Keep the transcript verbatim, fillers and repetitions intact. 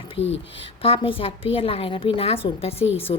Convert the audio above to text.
พี่ ภาพไม่ชัดพี่ไลน์นะพี่นะศูนย์ แปด สี่ ศูนย์